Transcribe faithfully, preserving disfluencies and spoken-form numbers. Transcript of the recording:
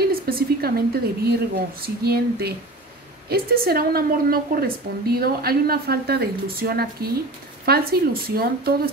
Específicamente de Virgo, siguiente. Este será un amor no correspondido, hay una falta de ilusión aquí, falsa ilusión, todo.